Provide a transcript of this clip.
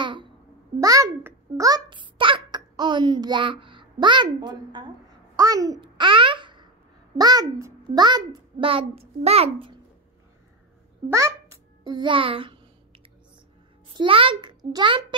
Bug got stuck on the bud. On a bud, bud, bud, bud. But the slug jumped.